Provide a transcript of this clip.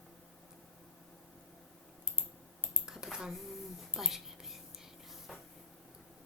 Kapatalım, başka bir.